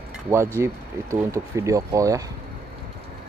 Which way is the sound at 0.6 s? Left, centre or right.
Centre.